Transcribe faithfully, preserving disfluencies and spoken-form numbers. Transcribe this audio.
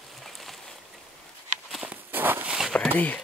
Ready?